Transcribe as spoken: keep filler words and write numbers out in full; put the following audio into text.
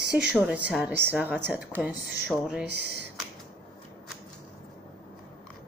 სიშორეც არის რაღაცა თქვენს შორის.